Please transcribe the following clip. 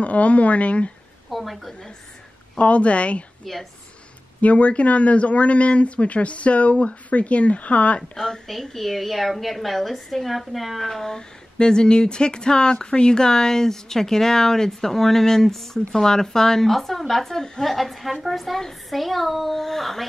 All morning. Oh my goodness. All day. Yes. You're working on those ornaments, which are so freaking hot. Oh, thank you. Yeah, I'm getting my listing up now. There's a new TikTok for you guys. Check it out. It's the ornaments. It's a lot of fun. Also, I'm about to put a 10% sale on my